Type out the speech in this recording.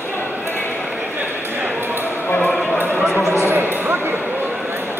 Возможности.